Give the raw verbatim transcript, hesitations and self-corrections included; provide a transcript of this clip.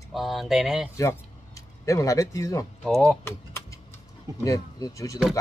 Wow, đây nè. Chưa. Để mình lại biết tí rồi. Ồ. Nè, chú chỉ đâu.